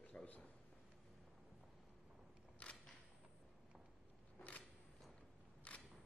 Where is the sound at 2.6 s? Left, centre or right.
Left.